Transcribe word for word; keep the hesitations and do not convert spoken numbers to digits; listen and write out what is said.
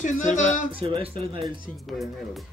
Se va, se va a estrenar el cinco de enero.